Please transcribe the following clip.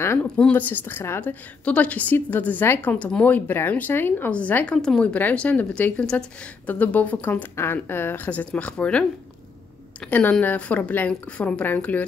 Aan op 160 graden, totdat je ziet dat de zijkanten mooi bruin zijn. Als de zijkanten mooi bruin zijn, dan betekent dat dat de bovenkant aangezet mag worden. En dan voor een bruin kleur.